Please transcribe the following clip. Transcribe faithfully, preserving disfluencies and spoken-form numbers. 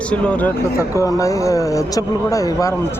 జెర్సీలు రేట్లు తక్కువ ఉన్నాయి. హెచ్ఎఫ్లు కూడా ఈ వారం.